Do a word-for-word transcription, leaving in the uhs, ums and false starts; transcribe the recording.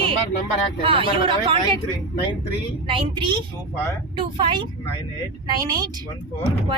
Number number ಹಾಕ್ತೇನೆ. ಹಾ, ಇವರ contact. Nine three nine three two five two five nine eight nine eight one four.